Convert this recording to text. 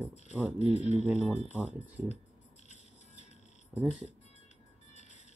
Oh, Liwen one. Oh, it's here. What is it?